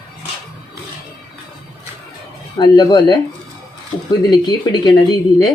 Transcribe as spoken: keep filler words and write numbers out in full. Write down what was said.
നല്ലപോലെ ഉപ്പ് ഇതിലേക്ക് പിടിക്കണ രീതിയിൽ.